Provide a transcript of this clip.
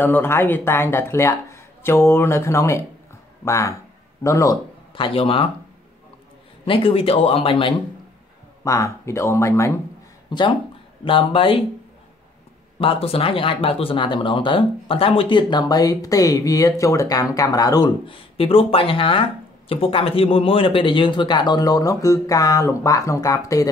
Download ហើយវាតែងតែធ្លាក់ចូលនៅក្នុងនេះបាទ download ថាច់យកមកនេះគឺវីដេអូអំបញ្ញមិញបាទវីដេអូអំបញ្ញមិញអញ្ចឹងដើម្បីបើកទស្សនាយើងអាចបើកទស្សនាតែម្ដងទៅប៉ុន្តែមួយទៀតដើម្បីផ្ទេរវាចូលទៅកាន់កាមេរ៉ា roll ពីព្រោះបញ្ហាចំពោះកម្មវិធីមួយមួយនៅពេលដែលយើងធ្វើការ download នោះគឺការលំបាកក្នុងការផ្ទេរ។